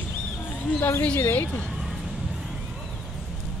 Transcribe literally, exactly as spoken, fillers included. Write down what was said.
Não dá pra ver direito.